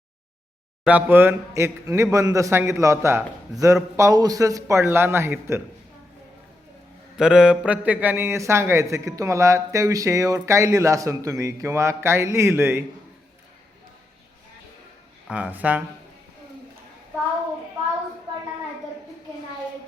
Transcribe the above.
तर आपण एक निबंध सांगितला होता, जर पाऊसच पडला नाही तर. तर प्रत्येकाने सांगायचं की तुम्हाला त्या विषयावर काय लिहिलं असेल तुम्ही किंवा काय लिहिलंय. हां, सांग. पाऊस पडला नाही तर पिके नाही.